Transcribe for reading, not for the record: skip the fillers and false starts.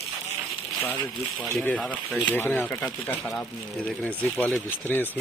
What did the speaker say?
सारे जिप वाले हैं, ठीक है, ये सारा फ्रेश माल है, देख रहे हैं आप, कटा पिटा खराब नहीं होगा कोई। ये देख रहे हैं जिप वाले बिस्तरे हैं इसमें।